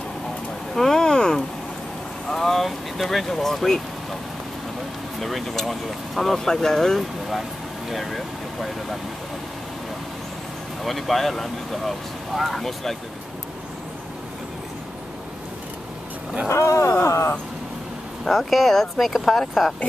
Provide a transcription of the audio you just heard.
Mmm. In the range of 100. Sweet. In the range of 100. Almost like that. The land, the area, you acquire the land with the house. Yeah. And when you buy a land with the house, most likely. Oh. Okay, let's make a pot of coffee.